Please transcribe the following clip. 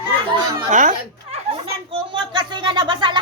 Ha? Unan kumot kasi nga nabasa.